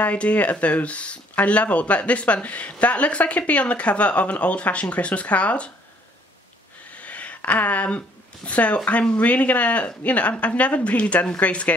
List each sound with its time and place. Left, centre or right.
0.0 s speech: left
7.0 s a sound: left
8.5 s speech: left